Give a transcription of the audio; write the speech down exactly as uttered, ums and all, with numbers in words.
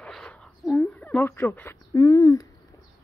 음, 맛있어. 음.